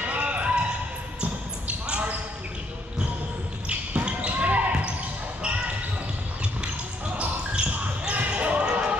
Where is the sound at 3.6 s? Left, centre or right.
Right.